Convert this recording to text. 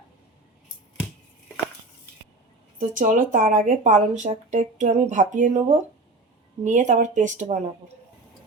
তো চলো তার আগে পালং শাকটা একটু আমি ভাপিয়ে নেবো, নিয়ে তারপর পেস্ট বানাবো।